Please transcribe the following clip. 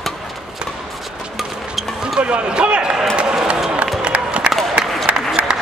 Super, Johannes, komm her!